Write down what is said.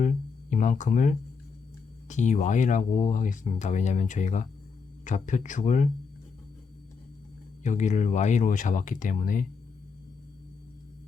이만큼을 dy라고 하겠습니다. 왜냐하면 저희가 좌표축을 여기를 y로 잡았기 때문에.